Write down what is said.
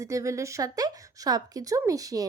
ভেজিটেবলের সাথে সব কিছু মিশিয়ে।